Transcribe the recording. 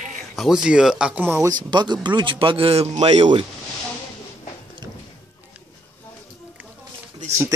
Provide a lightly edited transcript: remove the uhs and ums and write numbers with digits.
Auzi, acum auzi, bagă blugi, bagă maieuri. Suntem